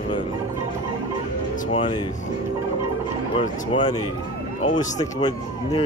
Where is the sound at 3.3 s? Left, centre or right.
Left.